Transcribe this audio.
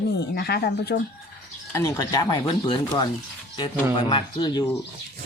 นี่นะคะท่านผู้ชม อันนี้ก็จับให้เพื่อนๆก่อน แต่ตัวข่อยมักคืออยู่